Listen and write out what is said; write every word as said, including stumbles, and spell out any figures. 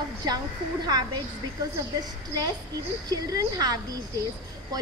Junk food habits, because of the stress even children have these days.